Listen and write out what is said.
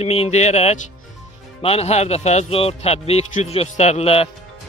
Verməyin deyərək məni hər dəfə zor, tətbiq, güc göstərirlər.